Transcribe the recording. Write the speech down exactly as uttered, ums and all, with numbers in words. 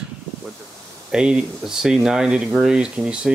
eighty, let's see, ninety degrees. Can you see?